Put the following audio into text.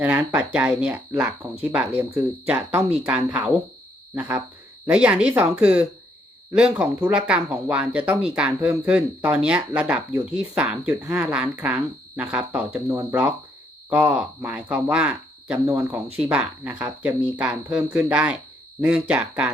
ดังนั้นปัจจัยเนี่ยหลักของชิบะเรียมคือจะต้องมีการเผานะครับ และอย่างที่ 2 คือ เรื่องของธุรกรรมของวาฬจะต้องมีการเพิ่มขึ้น ตอนนี้ระดับอยู่ที่ 3.5 ล้านครั้งนะครับ ต่อจำนวนบล็อก ก็หมายความว่าจำนวนของชิบะนะครับ จะมีการเพิ่มขึ้นได้ เนื่องจากการ